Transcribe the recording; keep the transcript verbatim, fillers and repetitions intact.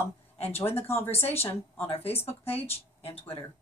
And join the conversation on our Facebook page and Twitter.